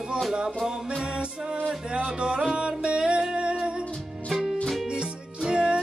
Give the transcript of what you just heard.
La promesa de adorarme, ni siquiera.